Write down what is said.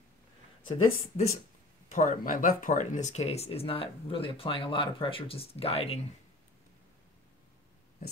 So this part, my left part in this case, is not really applying a lot of pressure, just guiding.